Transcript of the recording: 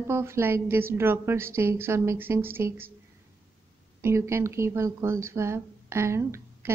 Of like this dropper sticks or mixing sticks, you can keep alcohol swab and